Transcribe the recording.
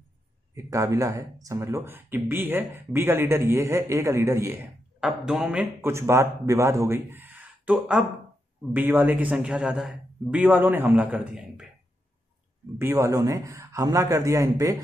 एक काबिला है, समझ लो कि बी है, बी का लीडर ये है, ए का लीडर ये है। अब दोनों में कुछ बात विवाद हो गई, तो अब बी वाले की संख्या ज्यादा है, बी वालों ने हमला कर दिया इन पे, बी वालों ने हमला कर दिया इन पे।